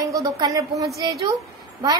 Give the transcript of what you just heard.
ଦୋକାନରେ ପହଞ୍ଚି ଯାଇଛୁ। ଭାଇ।